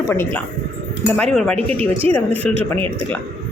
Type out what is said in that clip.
பண்ணிக்கலாம். இந்த மாதிரி ஒரு வடிகட்டி வச்சு இதை வந்து ஃபில்ட்ரு பண்ணி எடுத்துக்கலாம்.